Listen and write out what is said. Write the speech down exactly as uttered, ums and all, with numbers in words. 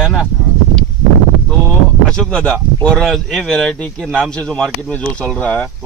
है ना? तो अशोक दादा, और ये वैरायटी के नाम से जो मार्केट में जो चल रहा है।